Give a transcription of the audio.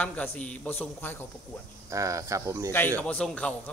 ก็สิบ่ส่งควายเข้าประกวด ครับผม นี่ ไก่ก็บ่ส่งเข้าครับ